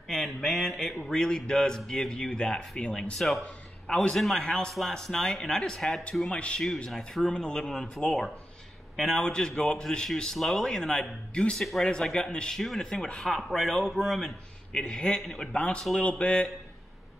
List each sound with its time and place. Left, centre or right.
0.1 s mantra: centre
1.0 s a man's voice: centre
6.3 s a man's voice: centre
14.7 s a man's voice: centre
15.5 s a man's voice: left